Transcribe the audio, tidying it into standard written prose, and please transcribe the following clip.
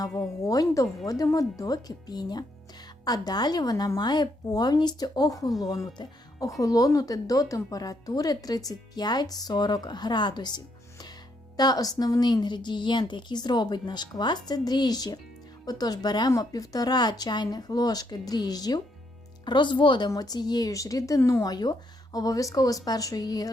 Вогонь, доводимо до кипіння. А далі вона має повністю охолонути. Охолонути до температури 35-40 градусів. Та основний інгредієнт, який зробить наш квас, це дріжджі. Отож беремо 1,5 чайних ложки дріжджів, розводимо цією ж рідиною, обов'язково спершу її.